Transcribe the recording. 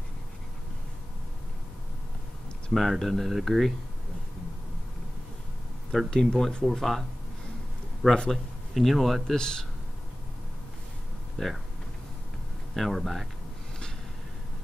What's the matter, doesn't it agree? 13.45, roughly. And you know what, this, there. Now we're back.